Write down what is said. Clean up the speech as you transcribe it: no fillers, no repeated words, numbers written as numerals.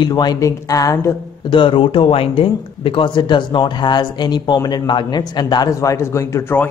Winding and the rotor winding, because it does not has any permanent magnets, and that is why it is going to draw